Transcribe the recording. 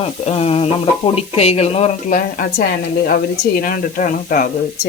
നമ്മുടെ പൊടിക്കൈകൾ എന്ന് പറഞ്ഞിട്ടുള്ള ആ ചാനൽ അവർ ചെയ്യുന്ന കണ്ടിട്ടാണ് കേട്ടോ അത്.